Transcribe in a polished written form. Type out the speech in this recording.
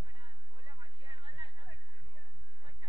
Hola María.